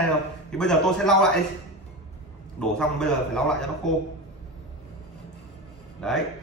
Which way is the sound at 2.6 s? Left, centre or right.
Centre.